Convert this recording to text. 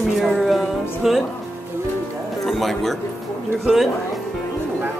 Your hood? From my where? Your hood?